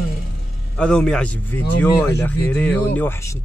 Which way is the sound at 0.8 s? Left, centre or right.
Centre.